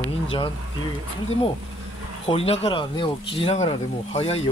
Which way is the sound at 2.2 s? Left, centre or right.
Centre.